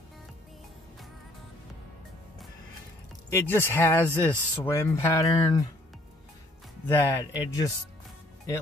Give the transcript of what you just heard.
It just has this swim pattern that it